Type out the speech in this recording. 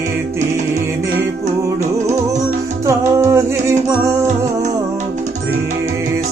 తినిపుడు త్రాహిమా.